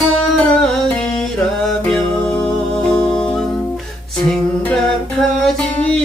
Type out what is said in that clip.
사랑이라면 생각하지.